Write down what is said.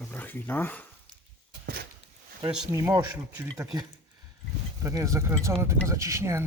Dobra, chwila. To jest mimośród, czyli takie, to nie jest zakręcone, tylko zaciśnięte.